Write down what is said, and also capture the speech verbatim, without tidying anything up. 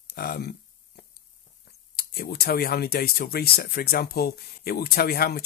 Um, it will tell you how many days till reset, for example. It will tell you how much